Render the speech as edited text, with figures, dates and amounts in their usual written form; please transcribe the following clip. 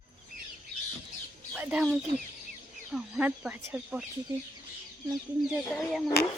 બધા મૂકી હમણાં જ પાછળ પડતી હતી, મૂકીને જતા રહ્યા મને.